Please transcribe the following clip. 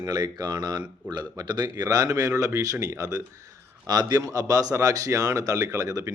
കാണാൻ ഉള്ളത്. മറ്റത് ഇറാന് മേലുള്ള ഭീഷണി, അത് ആദ്യം അബ്ബാസ് അറാഖ്ചിയാണ് തള്ളിക്കളഞ്ഞത്.